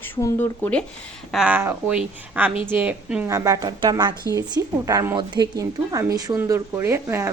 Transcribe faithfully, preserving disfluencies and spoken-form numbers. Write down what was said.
সুন্দর করে ওই আমি যে ব্যাটারটা মাখিয়েছি ওটার মধ্যে কিন্তু আমি সুন্দর করে।